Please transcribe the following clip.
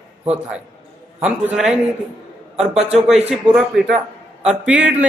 होता है। हम सूचना ही नहीं थी और बच्चों को ऐसी बुरा पीटा और पीटने।